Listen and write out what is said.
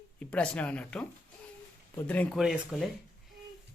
ఇప్పుడు వచ్చినాం అన్నట్టు. పొద్దున ఏం కూర చేసుకోలే.